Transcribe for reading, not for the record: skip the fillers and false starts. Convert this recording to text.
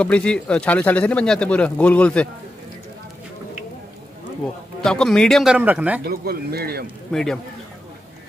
कपड़ी सी छाले छाले से नहीं बन जाते पूरे गोल गोल से वो। तो आपको मीडियम गर्म रखना है, बिल्कुल मीडियम। मीडियम।